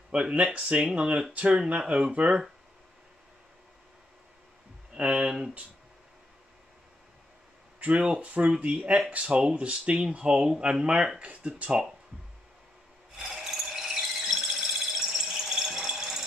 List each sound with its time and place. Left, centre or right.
0.1 s speech: right
4.9 s speech: right
8.2 s speech: right
13.1 s rub: centre
14.3 s rattle: centre